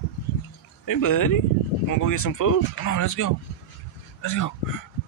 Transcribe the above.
Hey, buddy. Wanna go get some food? Come on, let's go. Let's go.